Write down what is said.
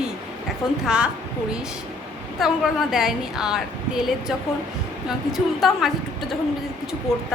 এখন থাক করিস, তেমন করে না দেয়নি। আর তেলের যখন কিছু তাও মাঝে টুকটাক যখন কিছু করতাম।